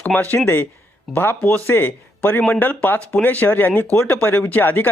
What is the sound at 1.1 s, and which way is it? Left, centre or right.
Speech, left.